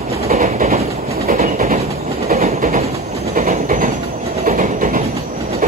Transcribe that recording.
(no speech)